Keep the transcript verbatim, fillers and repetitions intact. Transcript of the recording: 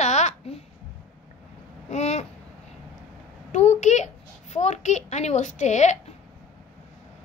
టూకి ఫోర్కి అని వస్తే.